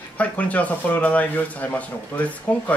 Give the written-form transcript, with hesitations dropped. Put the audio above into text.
はい、こんにちは。札幌占い美容室はいましのことです。今回